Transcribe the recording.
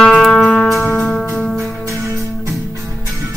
(no speech)